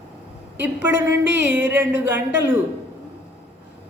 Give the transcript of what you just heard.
ఇప్పటి నుండి 2 గంటలు.